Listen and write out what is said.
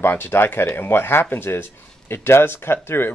To die cut it, and what happens is it does cut through. It